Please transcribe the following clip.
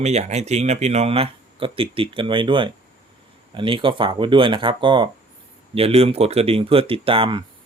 ไม่อยากให้ทิ้งนะพี่น้องนะ ก็ติดกันไว้ด้วย อันนี้ก็ฝากไว้ด้วยนะครับ ก็ อย่าลืมกดกระดิ่งเพื่อติดตาม